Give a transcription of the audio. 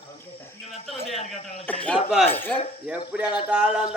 இங்க வெத்தலை யார் கேட்டாங்களே? ஏப்பா, எப்படியா கட்ட ஆளா.